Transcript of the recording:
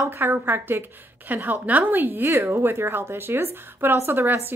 Chiropractic can help not only you with your health issues, but also the rest of